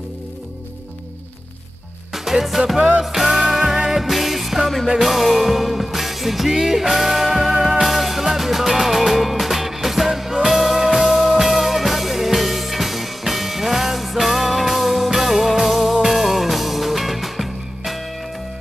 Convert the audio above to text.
It's the first time he's coming back home since she has left him alone. The scent of happiness hangs on the wall.